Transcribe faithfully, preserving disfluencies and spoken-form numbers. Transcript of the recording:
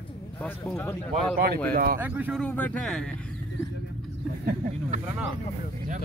बस बहुत बड़ी पानी पिला। एक शुरू बैठे हैं।